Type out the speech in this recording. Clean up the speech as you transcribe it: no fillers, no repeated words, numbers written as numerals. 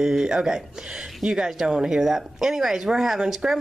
Okay, you guys don't want to hear that. Anyways, we're having scrambled